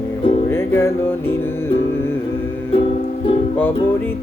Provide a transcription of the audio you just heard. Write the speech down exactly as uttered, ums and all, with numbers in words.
হয়ে গেল নীল। কবরী।